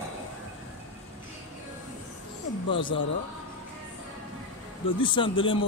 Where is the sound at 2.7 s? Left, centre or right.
Centre.